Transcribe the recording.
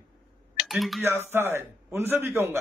जिनकी आस्था है, उनसे भी कहूंगा।